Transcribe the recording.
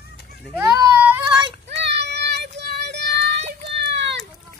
দেখি।